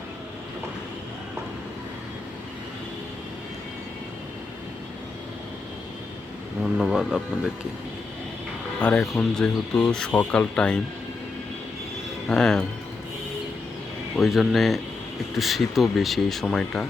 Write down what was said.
ধন্যবাদ আপনাদেরকে। আর এখন যেহেতু সকাল টাইম, হ্যাঁ, ওই জন্যে একটু শীতও বেশি এই সময়টা।